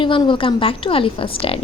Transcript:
Everyone, welcome back to Alifa's Diary.